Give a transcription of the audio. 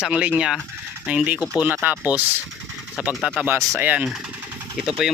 Isang linya na hindi ko po natapos sa pagtatabas. Ayan, ito po yung